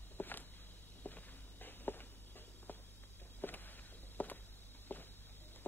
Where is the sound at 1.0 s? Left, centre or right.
Left.